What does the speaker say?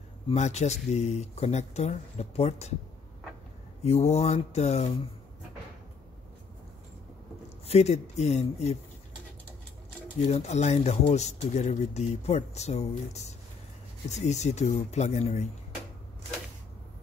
Matches the connector, the port. You won't fit it in if you don't align the holes together with the port, so it's easy to plug anyway.